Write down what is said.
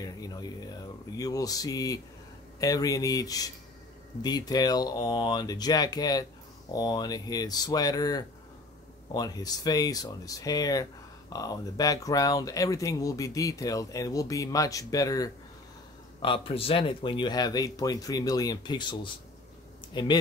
You know, you will see every and each detail on the jacket, on his sweater, on his face, on his hair, on the background. Everything will be detailed and will be much better presented when you have 8.3 million pixels.